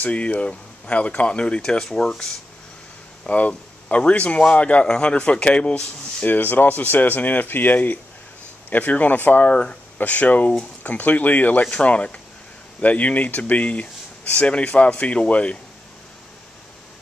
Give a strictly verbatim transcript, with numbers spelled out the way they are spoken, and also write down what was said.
See uh, how the continuity test works. Uh, a reason why I got a hundred foot cables is it also says in N F P A, if you're gonna fire a show completely electronic, that you need to be seventy-five feet away.